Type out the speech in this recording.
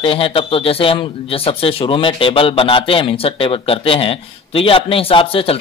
हैं तब तो जैसे हम सबसे शुरू में टेबल बनाते हैं, इंसर्ट टेबल करते हैं, तो ये अपने हिसाब से चलता।